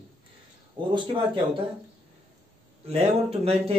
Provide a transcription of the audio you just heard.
और उसके बाद क्या होता है, level to maintain.